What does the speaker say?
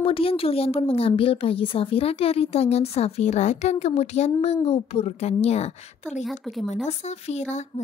Kemudian Julian pun mengambil bayi Safira dari tangan Safira dan kemudian menguburkannya. Terlihat bagaimana Safira